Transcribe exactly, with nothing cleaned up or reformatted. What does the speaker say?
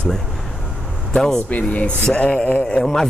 Né? Então, experiência. É, é, é uma